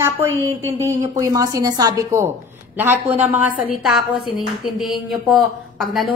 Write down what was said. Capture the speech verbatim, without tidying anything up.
Po, iintindihin niyo po yung mga sinasabi ko. Lahat po ng mga salita ko, siniintindihin niyo po. Pag nanonood